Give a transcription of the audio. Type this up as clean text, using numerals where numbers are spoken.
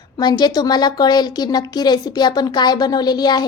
म्हणजे तुम्हाला कळेल की नक्की रेसिपी आपण काय बनवलेली आहे.